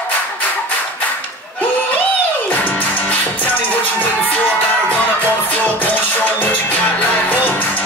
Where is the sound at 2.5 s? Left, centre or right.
Left.